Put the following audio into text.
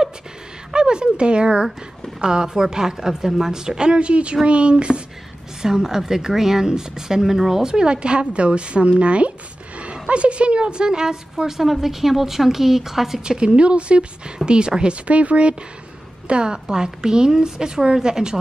But I wasn't there. 4-pack of the Monster Energy drinks. Some of the Grands cinnamon rolls. We like to have those some nights. My 16-year-old son asked for some of the Campbell Chunky Classic Chicken Noodle Soups. These are his favorite. The black beans is for the enchilada.